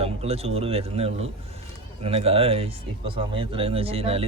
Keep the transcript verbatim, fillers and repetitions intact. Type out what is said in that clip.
നമുക്കുള്ള ചോറ് വരുന്നേ ഉള്ളൂ. അങ്ങനെ ഗായ്സ്, ഇപ്പൊ സമയം എത്രയെന്ന് വെച്ച് കഴിഞ്ഞാൽ.